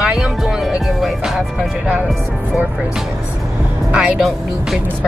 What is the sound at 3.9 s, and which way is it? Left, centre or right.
Speech, centre.